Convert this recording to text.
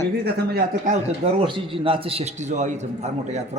वेगळी कथा म्हणजे आता काय होतं, दरवर्षी जी नाथषष्ठी जो आहे इथं फार मोठा यात्रा.